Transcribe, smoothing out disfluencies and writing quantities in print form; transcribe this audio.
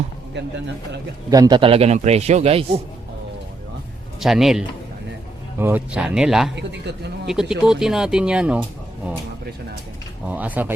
Ganda na talaga. Ganda talaga ng presyo, guys. Oh, di ba? Chanel. Ano? Oh, Chanel ah. Ikot-ikot yung mga Ikot-ikutin natin yan, oh. Oh, Mga presyo natin. Oh, asa.